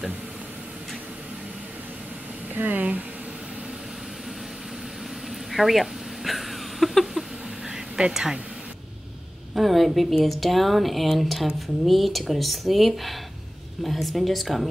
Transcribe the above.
Okay. Hurry up. Bedtime. All right, baby is down and time for me to go to sleep. My husband just got me.